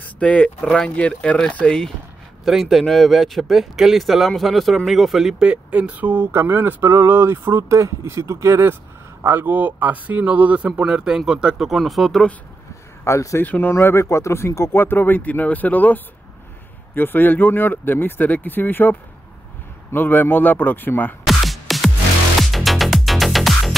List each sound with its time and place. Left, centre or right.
0.0 s speech: left
0.7 s speech: centre
0.9 s speech: left
1.6 s speech: centre
2.4 s speech: centre
5.4 s speech: right
7.7 s speech: right
9.2 s speech: right; by 12.2 s centre
13.0 s speech: left
13.4 s speech: left
14.0 s speech: left
21.3 s music: centre